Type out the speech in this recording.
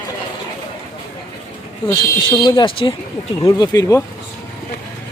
তো দর্শক, কিশোরগঞ্জ আসছি, একটু ঘুরবো ফিরবো।